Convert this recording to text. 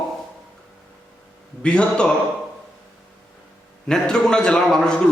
বৃহত্তর নেত্রকোনা জেলার মানুষগুলো।